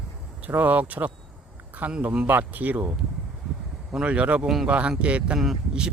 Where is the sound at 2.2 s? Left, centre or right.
Right.